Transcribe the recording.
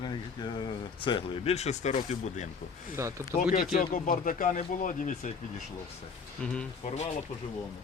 Цеглою. Більше 100 років будинку. Да, тобто будь-які Поки цього бардака не було, дивіться, як відійшло все. Порвало по-живому.